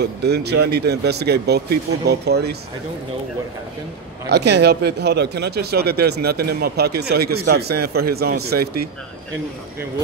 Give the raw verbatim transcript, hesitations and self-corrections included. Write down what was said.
Didn't y'all need to investigate both people, both parties? I don't know what happened. I can't help it. Hold up. Can I just show that there's nothing in my pocket so he can stop saying for his own safety? And, and we'll